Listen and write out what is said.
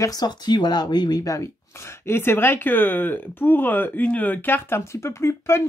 Ressorti, voilà, oui, bah oui. Et c'est vrai que pour une carte un petit peu plus punchy,